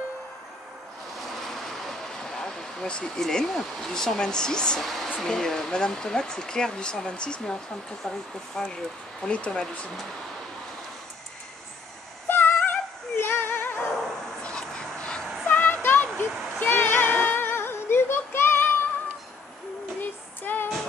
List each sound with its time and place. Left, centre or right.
1.3 s vehicle: centre
5.2 s speech: centre
12.3 s music: left
14.4 s duck: centre
15.4 s a sound: left
16.2 s singing: left
20.0 s child singing: left